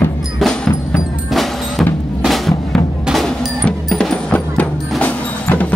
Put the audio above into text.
(no speech)